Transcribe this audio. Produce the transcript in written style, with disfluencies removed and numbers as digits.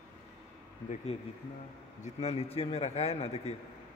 देखिए जितना जितना नीचे में रखा है ना, देखिए।